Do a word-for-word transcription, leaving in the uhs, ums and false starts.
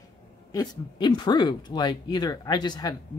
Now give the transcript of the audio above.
It's improved. Like, either I just had